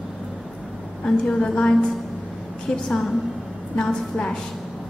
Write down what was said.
Until the light keeps on not flash.